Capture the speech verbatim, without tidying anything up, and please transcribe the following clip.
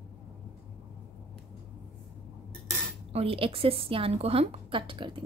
और ये access yarn को हम कट कर देंगे।